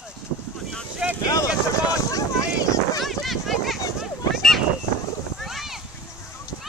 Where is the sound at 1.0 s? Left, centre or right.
Centre.